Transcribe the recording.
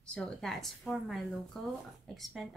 So that's for my local expense.